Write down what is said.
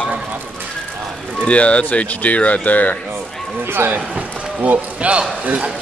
Yeah, that's HD right there. Oh, I didn't say. Well, no.